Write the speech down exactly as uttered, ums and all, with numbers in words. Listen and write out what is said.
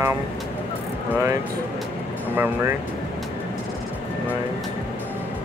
Right, a memory. Right.